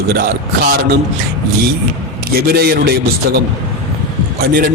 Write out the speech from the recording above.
காரணம், எபிரேயருடைய புஸ்தகம் 12.